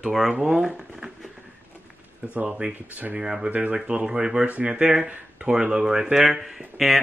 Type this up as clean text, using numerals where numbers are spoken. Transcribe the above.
Adorable. This little thing keeps turning around, but there's like the little Tory Burch thing right there, Tory logo right there. And